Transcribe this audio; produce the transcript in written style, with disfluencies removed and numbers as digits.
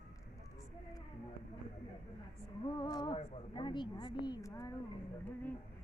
ઓ તારી ગાડી વાળું.